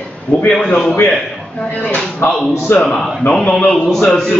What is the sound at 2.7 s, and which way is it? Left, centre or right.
Speech, left.